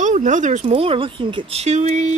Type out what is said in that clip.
Oh, no, there's more. Look, you can get Chewy.